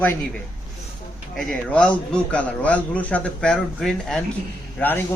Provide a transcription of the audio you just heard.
নিবে। এই যে royal blue colour, royal ব্লুর সাথে parrot green and Rani.